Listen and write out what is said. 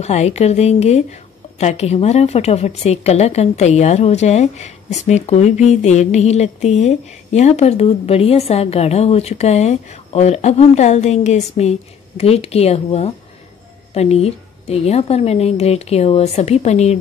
High कर देंगे ताकि हमारा फटाफट से कलाकंद तैयार हो जाए। इसमें कोई भी देर नहीं लगती है। यहाँ पर दूध बढ़िया सा गाढ़ा हो चुका है और अब हम डाल देंगे इसमें ग्रेट किया हुआ पनीर। तो यहाँ पर मैंने ग्रेट किया हुआ सभी पनीर।